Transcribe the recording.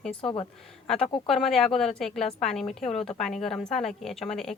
सोबत. आता कुकरमध्ये अगोदरच एक ग्लास पाणी मी ठेवलं होतं. पाणी गरम झालं की याच्यामध्ये एक